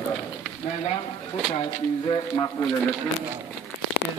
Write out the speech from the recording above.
Mevlam bu şahitliğinizi makbul eylesin.